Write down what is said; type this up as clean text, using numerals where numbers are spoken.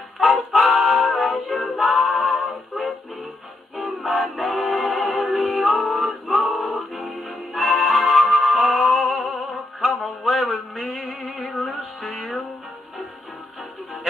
As far as you like with me in my merry Oldsmobile. Oh, come away with me, Lucille.